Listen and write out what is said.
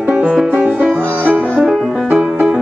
(no speech)